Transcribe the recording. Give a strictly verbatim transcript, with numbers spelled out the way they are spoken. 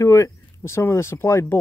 To it with some of the supplied bolts.